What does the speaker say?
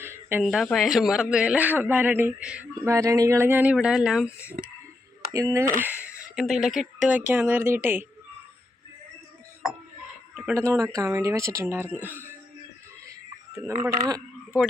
എന്താ പയർ മറന്നുപോയല്ല. ഭരണികൾ ഞാനിവിടെ എല്ലാം ഇന്ന് എന്തെങ്കിലുമൊക്കെ ഇട്ട് വെക്കാമെന്ന് കരുതിയിട്ടേ ഇവിടെ നിന്ന് ഉണക്കാൻ വേണ്ടി വെച്ചിട്ടുണ്ടായിരുന്നു. ഇത് നമ്മുടെ പൊടി.